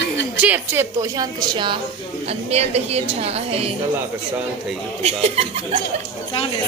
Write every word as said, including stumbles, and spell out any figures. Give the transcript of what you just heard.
Tep tep tawh hian ka hria an hmel te hi a tha a hei. Thlalak a sang thei lutuk a.